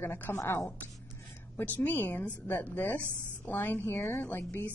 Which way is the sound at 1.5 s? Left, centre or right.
Left.